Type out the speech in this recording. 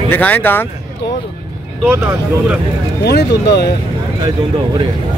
दिखाएं दांत। दो दांत पूरा। कौन ही दोंदा है? दोंदा हो रहा।